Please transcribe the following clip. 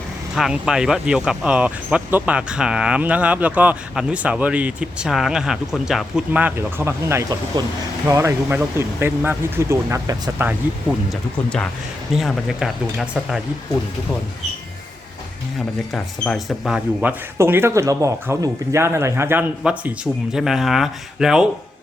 ทางไปวัดเดียวกับ วัดโต๊ะป่าขามนะครับ แล้วก็อนุสาวรีย์ทิพย์ช้างอาหารทุกคนจ๋าพูดมากเดี๋ยวเราเข้ามาข้างในก่อนทุกคน เพราะอะไรรู้ไหมเราตื่นเต้นมากนี่คือโดนัทแบบสไตล์ญี่ปุ่นจ้ะทุกคนจ๋านี่ฮะบรรยากาศโดนัทสไตล์ญี่ปุ่นทุกคน นี่ฮะบรรยากาศสบายๆอยู่วัด ตรงนี้ถ้าเกิดเราบอกเขาหนูเป็นย่านอะไรฮะย่านวัดศรีชุมใช่ไหมฮะแล้ว